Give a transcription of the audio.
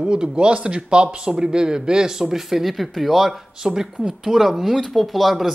Gosta de papo sobre BBB, sobre Felipe Prior, sobre cultura muito popular brasileira.